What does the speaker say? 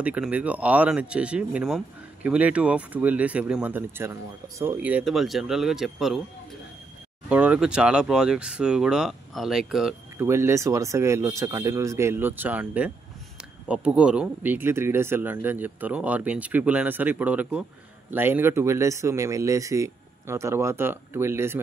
ఇక్కడ మీకు ఆర్ అని ఇచ్చేసి minimum cumulative of 12 days every month అని ఇచ్చారనమాట. సో ఇదైతే వాళ్ళు జనరల్గా చెప్పరు. ఇప్పటివరకు చాలా ప్రాజెక్ట్స్ కూడా లైక్ 12 డేస్ వరుసగా వెళ్ళొచ్చా, కంటిన్యూస్గా వెళ్ళొచ్చా అంటే ఒప్పుకోరు. వీక్లీ 3 డేస్ వెళ్ళండి అని చెప్తారు. Are bench people అయినా సరే ఇప్పటివరకు లైన్గా 12 డేస్ మేము వెళ్ళేసి ఆ తర్వాత 12 డేస్.